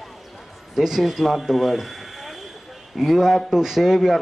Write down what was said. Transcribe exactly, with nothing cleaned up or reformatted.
This is not the word. You have to save your.